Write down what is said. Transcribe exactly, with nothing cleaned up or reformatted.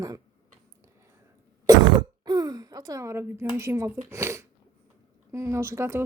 A co ja mam robić biom zimowy? No, że dlatego,